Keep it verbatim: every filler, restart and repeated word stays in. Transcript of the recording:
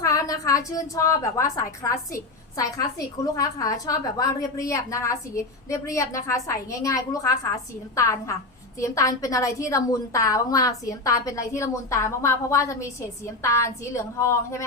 ค้านะคะชื่นชอบแบบว่าสายคลาสสิกสายคลาสสิกคุณลูกค้าขาชอบแบบว่าเรียบๆนะคะ สีเรียบๆนะคะ ใส่ง่ายๆ คุณลูกค้าขาสีน้ำตาลค่ะ สีน้ำตาลเป็นอะไรที่ละมุนตามากๆสีน้ำตาลเป็นอะไรที่ละมุนตามากๆเพราะว่าจะมีเฉดสีน้ำตาล สีเหลืองทองใช่ไหม